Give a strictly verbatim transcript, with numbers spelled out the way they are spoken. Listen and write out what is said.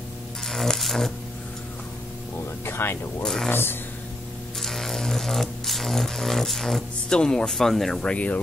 Well, it kinda works. Still more fun than a regular.